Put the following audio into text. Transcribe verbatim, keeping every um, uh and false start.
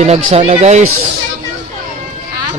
Dinagsa na guys.